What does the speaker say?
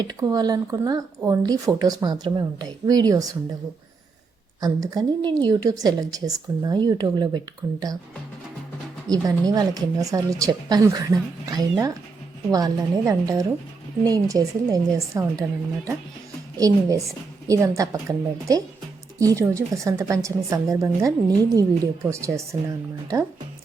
పెట్టుకోవాలనుకున్న only photos మాత్రమే ఉంటాయి, videos ఉండవు. అందుకని నేను యూట్యూబ్ సెలెక్ట్ చేసుకున్నా, యూట్యూబ్లో పెట్టుకుంటా. ఇవన్నీ వాళ్ళకి ఎన్నోసార్లు చెప్పాను కూడా, అయినా వాళ్ళు అనేది అంటారు, నేను చేసింది నేను చేస్తూ ఉంటాను అనమాట. ఎనీవేస్, ఇదంతా పక్కన పెడితే ఈరోజు వసంత పంచమి సందర్భంగా నేను ఈ వీడియో పోస్ట్ చేస్తున్నాను అనమాట.